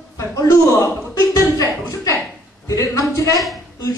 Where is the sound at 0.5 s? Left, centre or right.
Left.